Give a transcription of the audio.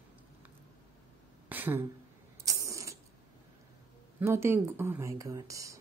Nothing, oh my God.